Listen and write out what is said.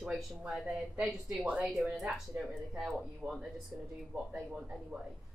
Situation where they're just doing what they do and they actually don't really care what you want, they're just going to do what they want anyway.